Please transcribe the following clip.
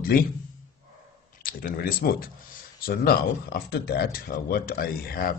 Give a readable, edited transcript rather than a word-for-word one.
It went very smooth. So now after that, what I have